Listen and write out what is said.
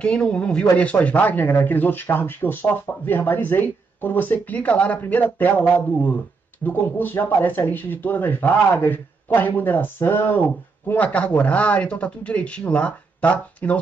Quem não viu ali as suas vagas, né, galera? Aqueles outros cargos que eu só verbalizei, quando você clica lá na primeira tela lá do concurso, já aparece a lista de todas as vagas, com a remuneração, com a carga horária, então tá tudo direitinho lá, tá? E não